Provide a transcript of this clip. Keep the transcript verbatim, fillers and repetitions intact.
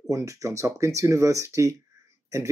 und Johns Hopkins University.